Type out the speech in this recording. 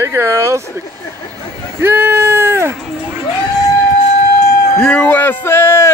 Hey, girls. Yeah! USA!